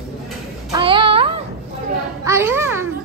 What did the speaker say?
आया आया।